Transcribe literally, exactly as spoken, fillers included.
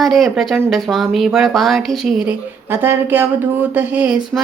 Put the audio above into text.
रे प्रचंड स्वामी बळ पाठीशी रे. अतर्क्य अवधूत हे स्मर.